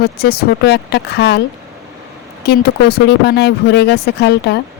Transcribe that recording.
হচ্ছে ছোট একটা খাল, কিন্তু কচুরিপানায় ভরে গেছে খালটা।